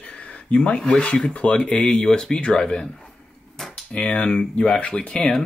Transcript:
You might wish you could plug a USB drive in, and you actually can.